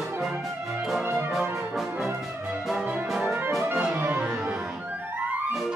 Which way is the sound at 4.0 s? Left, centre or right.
Right.